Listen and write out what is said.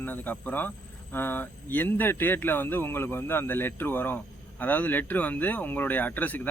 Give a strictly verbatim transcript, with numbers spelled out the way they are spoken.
பண்ணதுக்கப்புறம் எந்த டேட்டில் வந்து உங்களுக்கு வந்து அந்த லெட்ரு வரும், அதாவது லெட்ரு வந்து உங்களுடைய அட்ரஸுக்கு தான்.